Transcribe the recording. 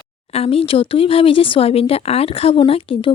আমি যতই ভাবি যে সয়াবিনটা আর খাবো না, কিন্তু